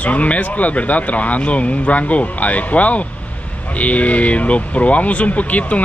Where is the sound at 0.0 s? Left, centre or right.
Left.